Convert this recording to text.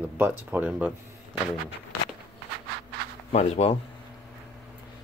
The butt to put in, but I mean, might as well.